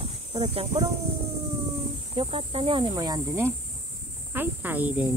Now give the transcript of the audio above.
コロちゃん、コローン。よかったね、雨も止んでね。はい、サイレン。